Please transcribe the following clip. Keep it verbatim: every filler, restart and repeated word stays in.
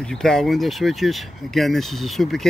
Your power window switches. Again, this is a Super K.